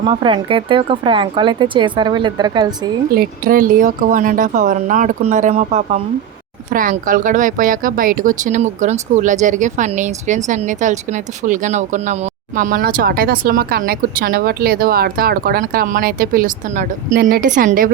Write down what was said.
మా ఫ్రెండ్కి అయితే ఒక ఫ్రాంక్ కాల్ అయితే చేశారు వీళ్ళిద్దరు కలిసి. లిటరల్లీ ఒక 1.5 అవర్ అన్నా ఆడుకున్నారేమో పాపం. ఫ్రాంక్ కాల్ గొడవ అయిపోయాక బయటకు వచ్చిన ముగ్గురం స్కూల్లో జరిగే ఫన్నీ ఇన్సిడెంట్స్ అన్ని తలుచుకుని అయితే ఫుల్గా నవ్వుకున్నాము. మమ్మల్ని ఆ చోట అయితే అసలు మాకు అన్నయ్య కూర్చొనివ్వట్లేదు, వాడితో ఆడుకోవడానికి రమ్మని అయితే పిలుస్తున్నాడు. నిన్నటి సండే.